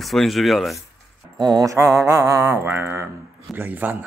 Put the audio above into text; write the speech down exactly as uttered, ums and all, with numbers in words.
W swoim żywiole. Oszalałem. Dla Iwana.